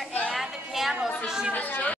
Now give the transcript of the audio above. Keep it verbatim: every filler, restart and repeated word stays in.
And the camel, so she was.